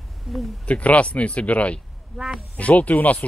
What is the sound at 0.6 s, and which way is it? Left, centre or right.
Speech, left.